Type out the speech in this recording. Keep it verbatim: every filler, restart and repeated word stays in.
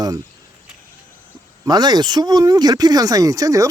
만약에 수분 결핍 현상이 전혀.